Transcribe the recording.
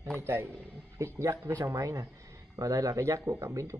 Đây, chạy cái jack phía sau máy nè, và đây là cái jack của cảm biến trục.